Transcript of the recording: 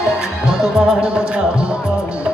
কতবার বোঝাবো বল।